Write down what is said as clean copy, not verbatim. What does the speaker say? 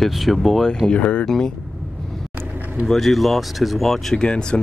It's your boy, you heard me. Bhaji lost his watch again, so